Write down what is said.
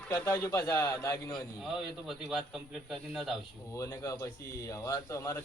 કરતા આવજો પાછા દાગીનોની. હા, એ તો બધી વાત કમ્પ્લીટ કરીને જ આવશું. ઓને કે પછી હવે તો અમારે.